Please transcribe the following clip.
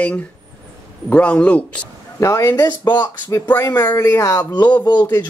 Ground loops. Now in this box we primarily have low voltage